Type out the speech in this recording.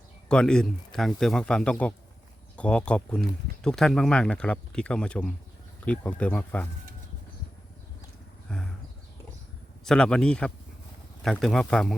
ก่อนอื่นทางเติมฮักฟาร์มต้องก็ ขอขอบคุณทุกท่านมาก ๆ นะครับ ที่เข้ามาชมคลิปของเติมฮักฟาร์ม สำหรับวันนี้ครับ ทางเติมฮักฟาร์มของ